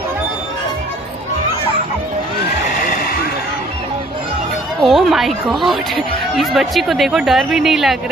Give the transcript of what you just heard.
Oh my God, इस बच्ची को देखो, डर भी नहीं लग रहा।